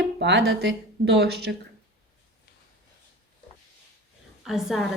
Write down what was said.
Падати дощик. А зараз.